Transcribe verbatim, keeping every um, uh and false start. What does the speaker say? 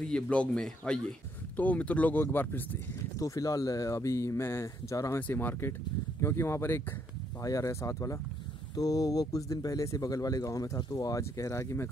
ये ब्लॉग में आइए। तो मित्र लोगों एक बार फिर से, तो फ़िलहाल अभी मैं जा रहा हूँ ऐसे मार्केट, क्योंकि वहाँ पर एक भाई आ रहा है साथ वाला, तो वो कुछ दिन पहले से बगल वाले गांव में था, तो आज कह रहा है कि मैं।